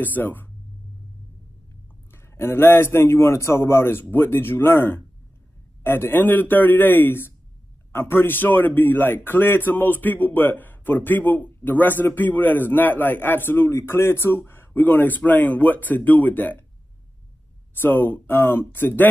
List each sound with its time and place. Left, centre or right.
0.0 s speech: left
2.1 s a man's voice: left
17.7 s speech: left